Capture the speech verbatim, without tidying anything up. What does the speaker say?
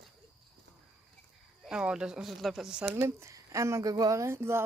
Evo ovde su lepo zasadili. Eno ga gore, glava.